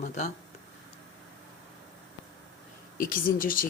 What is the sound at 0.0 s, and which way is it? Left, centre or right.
Speech, left.